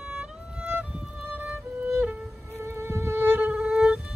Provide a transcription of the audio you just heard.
(no speech)